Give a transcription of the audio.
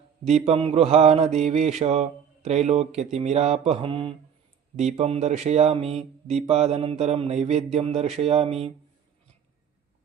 दीपं गृहाण देवेश त्रैलोक्यतिमिरापहं। दीपं दर्शयामि। दीपादनन्तरं नैवेद्यं दर्शयामि।